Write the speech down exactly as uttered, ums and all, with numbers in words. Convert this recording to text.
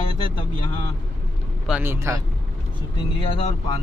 आए थे तब यहाँ पानी था। शूटिंग लिया था और पानी।